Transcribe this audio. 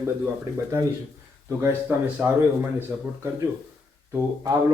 બધું આપણે બતાવીશું. તો ગાઈસ, તમે સારો એવો મને સપોર્ટ કરજો. તો આ.